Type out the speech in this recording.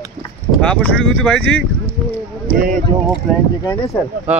कहाँ पर शूटिंग हुई थी भाई जी? ये जो वो प्लेन जगह है ना सर।